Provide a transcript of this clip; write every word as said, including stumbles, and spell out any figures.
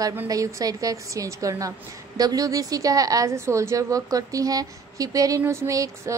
Carbon dioxide का exchange करना। WBC क्या है, as a soldier work करती हैं। हिपेरिन उसमें एक।